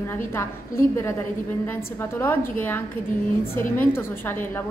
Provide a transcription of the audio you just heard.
Una vita libera dalle dipendenze patologiche e anche di inserimento sociale e lavorativo.